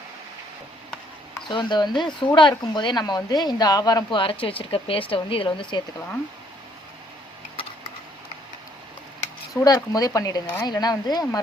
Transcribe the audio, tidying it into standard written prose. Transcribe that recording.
So இந்த வந்து சூடாக இருக்கும்போதே நம்ம வந்து இந்த ஆவாரம் பூ அரைச்சி வச்சுருக்க பேஸ்ட்டை வந்து இதில் வந்து சேர்த்துக்கலாம். சூடாக இருக்கும்போதே பண்ணிவிடுங்க, இல்லைனா வந்து.